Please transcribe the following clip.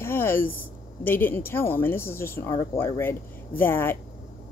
Because they didn't tell them, and this is just an article I read, that